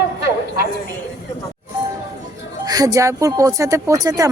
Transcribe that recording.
জয়পুর পৌঁছাতে পৌঁছাতে।